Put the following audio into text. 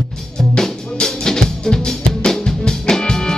(no speech)